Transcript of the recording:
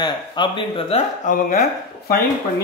அப்படின்றத அவங்க ஃபைண்ட் பண்ணி.